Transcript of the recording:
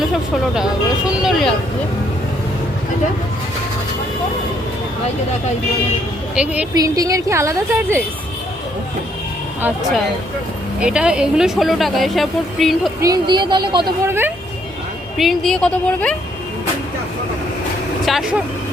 সব 16 টাকা করে, সুন্দর লাগছে। এটা ভাইকে দেখাই। এর প্রিন্টিংয়ের কি আলাদা চার্জেস? আচ্ছা, এটা এগুলো 16 টাকা। এসব প্রিন্ট প্রিন্ট দিয়ে তাহলে কত পড়বে? প্রিন্ট দিয়ে কত পড়বে? 400।